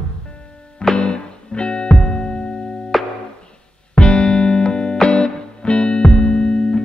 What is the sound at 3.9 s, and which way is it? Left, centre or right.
Music, left.